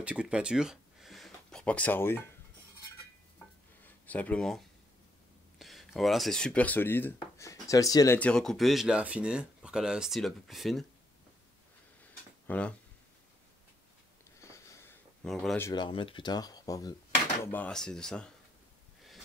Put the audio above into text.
Petit coup de peinture pour pas que ça rouille. Simplement. Voilà, c'est super solide. Celle-ci, elle a été recoupée, je l'ai affinée pour qu'elle ait un style un peu plus fine. Voilà. Donc voilà, je vais la remettre plus tard pour pas vous embarrasser de ça.